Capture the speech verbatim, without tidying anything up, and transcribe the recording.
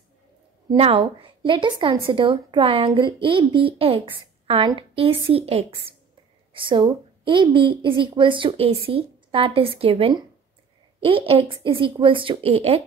Now let us consider triangle A B X and A C X. So A B is equals to A C, that is given. A X is equals to A X.